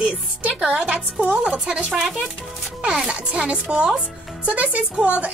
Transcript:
Sticker. That's cool. Little tennis racket and tennis balls. So this is called